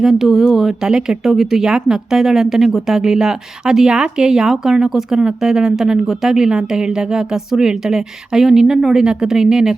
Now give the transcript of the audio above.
ನನಗಂತೂ ತಲೆ ಕೆಟ್ಟೋಗಿತ್ತು, ಯಾಕೆ ನಗ್ತಾ ಇದ್ದಾಳೆ ಅಂತಲೇ ಗೊತ್ತಾಗಲಿಲ್ಲ, ಅದು ಯಾಕೆ ಯಾವ ಕಾರಣಕ್ಕೋಸ್ಕರ ನಗ್ತಾ ಇದ್ದಾಳೆ ಅಂತ ನನಗೆ ಗೊತ್ತಾಗಲಿಲ್ಲ ಅಂತ ಹೇಳಿದಾಗ ಕಸ್ತೂರಿ ಹೇಳ್ತಾಳೆ, ಅಯ್ಯೋ ನಿನ್ನನ್ನು ನೋಡಿ ನಕ್ಕಿದ್ರೆ ಇನ್ನೇನೆ.